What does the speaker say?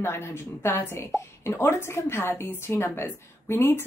930. In order to compare these two numbers, we need to